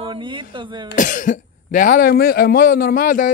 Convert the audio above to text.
Bonito se ve. Déjalo en modo normal.